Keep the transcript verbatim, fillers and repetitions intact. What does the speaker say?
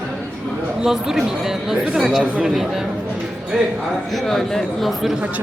Lazuri miydi? Lazuri haçapuri miydi? Şöyle lazuri.